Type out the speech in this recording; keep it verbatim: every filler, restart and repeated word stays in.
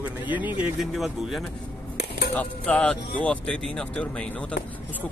करना है। ये नहीं कि एक दिन के बाद भूल जाना, हफ्ता, दो हफ्ते, तीन हफ्ते और महीनों तक उसको।